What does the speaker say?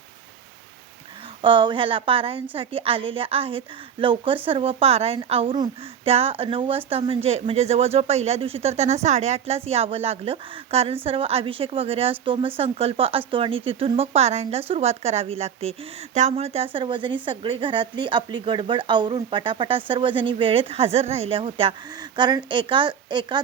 ह्याला पारायणसाठी आलेल्या आहेत. लवकर सर्व पारायण आवरून त्या 9 वाजता म्हणजे म्हणजे जवळजवळ पहिल्या दिवशी तर त्यांना 8:30लाच यावं लागलं, कारण सर्व अभिषेक वगैरे असतो, मग संकल्प असतो आणि तिथून मग पारायणला सुरुवात करावी लागते. त्यामुळे त्या सर्वजणी सगळी घरातली आपली गडबड आवरून पटापटा सर्वजणी वेळेत हजर राहिल्या होत्या. कारण एका एका.